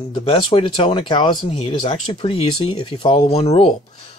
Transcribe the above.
The best way to tell when a cow is in heat is actually pretty easy if you follow one rule.